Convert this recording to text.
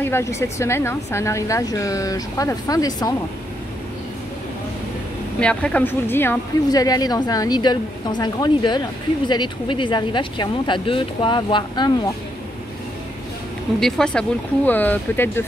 Arrivage de cette semaine, hein, c'est un arrivage, je crois, de fin décembre. Mais après, comme je vous le dis, hein, plus vous allez aller dans un Lidl, dans un grand Lidl, plus vous allez trouver des arrivages qui remontent à 2, 3, voire 1 mois. Donc des fois, ça vaut le coup peut-être de